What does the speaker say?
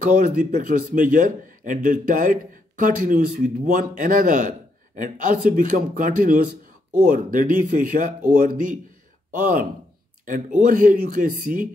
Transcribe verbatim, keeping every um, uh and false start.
Covers the pectoralis major and deltoid continuous with one another and also become continuous over the deep fascia over the arm. And over here you can see.